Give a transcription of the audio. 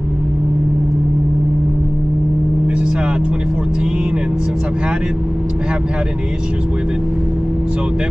This is a 2014, and since I've had it, I haven't had any issues with it. So